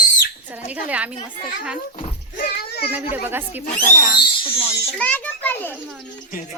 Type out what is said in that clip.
चला, निघालोय आम्ही मस्त छान. पूर्ण व्हिडिओ बघा, स्किप न करता. Good morning.